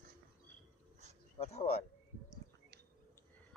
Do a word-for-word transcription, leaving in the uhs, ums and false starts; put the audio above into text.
কথা বল।